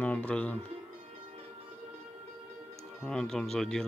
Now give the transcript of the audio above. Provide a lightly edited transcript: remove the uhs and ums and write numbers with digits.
Образом. Вон там задир.